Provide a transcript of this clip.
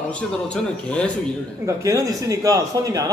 오시더라도 저는 계속 일을 해요. 그러니까 개는 있으니까 손님이 안.